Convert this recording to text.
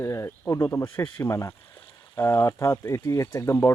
অন্যতম শেষ সীমানা, অর্থাৎ এটি হচ্ছে একদম।